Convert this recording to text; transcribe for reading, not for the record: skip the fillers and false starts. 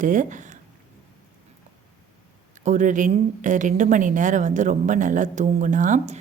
ஒரு 2 மணி நேரம் வந்து ரொம்ப நல்லா தூங்குனா.